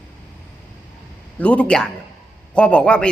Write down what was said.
รู้ทุกอย่าง พอบอกว่าไป